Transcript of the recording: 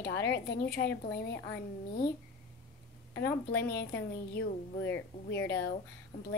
Daughter, then you try to blame it on me? I'm not blaming anything on you, weirdo. I'm blaming.